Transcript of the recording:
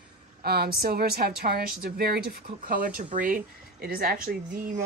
Silvers have tarnish. It's a very difficult color to breed. It is actually the